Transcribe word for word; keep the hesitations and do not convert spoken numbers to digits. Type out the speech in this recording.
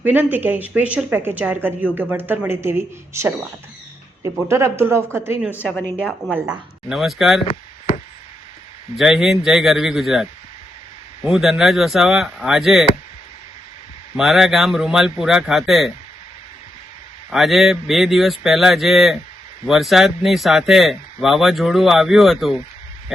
વિનંતી કે અહીં સ્પેશિયલ પેકેજ જાહેર કરી યોગ્ય વળતર મળે તેવી શરૂઆત. રિપોર્ટર અબ્દુલ રઉફ ખત્રી, ન્યૂઝ સેવન ઇન્ડિયા, ઉમલ્લા. નમસ્કાર, જય હિન્દ, જય ગરવી ગુજરાત. હું ધનરાજ વસાવા. આજે મારા ગામ રૂમાલપુરા ખાતે આજે બે દિવસ પહેલા જે વરસાદની સાથે વાવાઝોડું આવ્યું હતું.